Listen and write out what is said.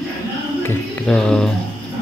Oke, kita.